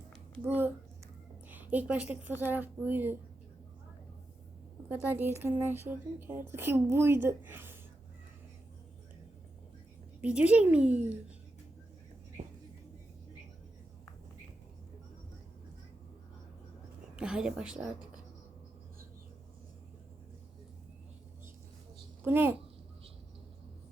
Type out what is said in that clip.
Bu ilk baştaki fotoğraf buydu. O kadar yakınlaştırdım ki artık buydu. Video çekmiş. Ya hadi başla artık. Bu ne?